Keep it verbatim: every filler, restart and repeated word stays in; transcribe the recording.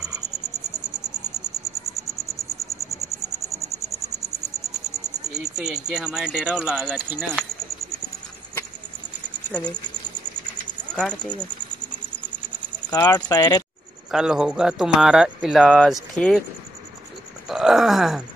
ये तो यही के हमारे डेरा लागत ही ना। लगे काट देगा। काट सारे। कल होगा तुम्हारा इलाज, ठीक।